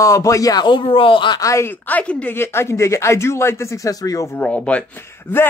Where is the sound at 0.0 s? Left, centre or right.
Left.